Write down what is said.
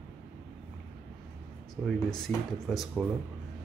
So you will see the first column.